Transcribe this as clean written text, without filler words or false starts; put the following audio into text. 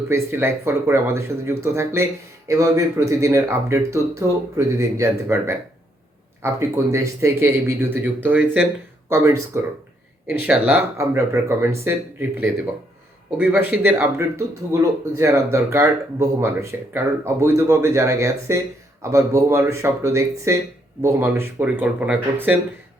পেজটি like follow করে আমাদের সাথে যুক্ত থাকলে এভাবে প্রতিদিনের আপডেট তথ্য প্রতিদিন জানতে পারবেন। আপনি কোন দেশ থেকে এই ভিডিওতে যুক্ত হয়েছেন কমেন্টস করুন, ইনশাআল্লাহ আমরা আপনার কমেন্টসের রিপ্লাই দেব। অভিবাসীদের আপডেট তথ্যগুলো জানার দরকার বহু মানুষের, কারণ অবৈধভাবে যারা গেছে, আবার বহু মানুষ স্বপ্ন দেখছে, বহু মানুষ পরিকল্পনা করছেন।